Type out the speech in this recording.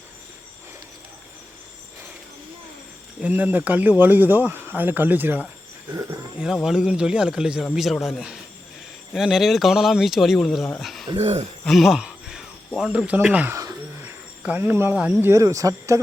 எந்தெந்த கல் வழுகுதோ அதில் கல் வச்சுருக்காங்க. இதெல்லாம் வழுகுன்னு சொல்லி அதில் கல் வச்சுருக்காங்க, மீச்சிடக்கூடாதுன்னு. ஏன்னா நிறைய பேர் கவனம்லாம் மீச்சு வழி விழுந்துருக்காங்க. ஆமாம், போன ட்ரிப் சொன்னோம்ல, கண்ணு முன்னால் 5 பேர் சட்ட.